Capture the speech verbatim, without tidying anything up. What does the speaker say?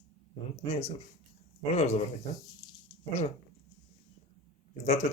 М? Ні, це можна забрати, так? Можна? Віддати.